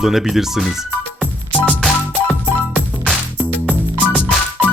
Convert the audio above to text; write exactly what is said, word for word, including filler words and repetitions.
Kullanabilirsiniz.